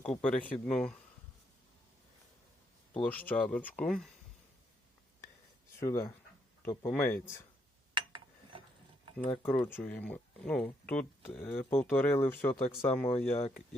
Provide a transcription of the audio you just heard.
Таку перехідну площадочку сюди, то помиється. Накручуємо. Ну, тут повторили все так само, як.